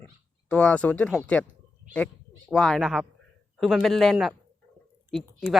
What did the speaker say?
ตัว 0.67 x y นะครับ คือมันเป็นเลนส์แบบอีกแบบ